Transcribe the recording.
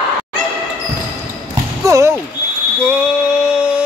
Gol! Gol!